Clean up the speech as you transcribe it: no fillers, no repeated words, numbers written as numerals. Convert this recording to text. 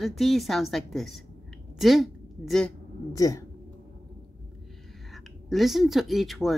The D sounds like this. D, D, D. Listen to each word.